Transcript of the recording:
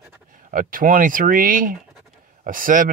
A 23, a 7.